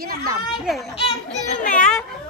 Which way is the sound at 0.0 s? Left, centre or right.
Right.